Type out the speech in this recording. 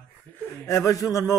Vawisun khan maw.